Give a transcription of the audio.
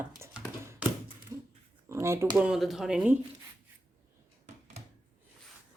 মানে এটুকুর মধ্যে ধরেনি।